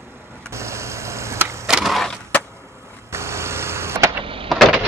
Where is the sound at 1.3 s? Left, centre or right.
Right.